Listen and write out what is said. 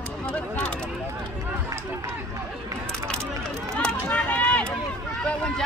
But when